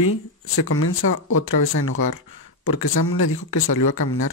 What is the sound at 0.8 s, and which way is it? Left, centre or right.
Speech, left.